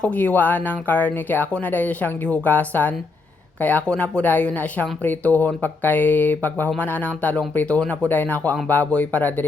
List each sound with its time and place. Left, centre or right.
0.1 s speech: left
3.8 s speech: left